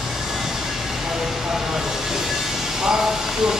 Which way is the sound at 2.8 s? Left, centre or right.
Centre.